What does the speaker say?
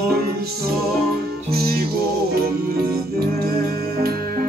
벌써 지고 없는데.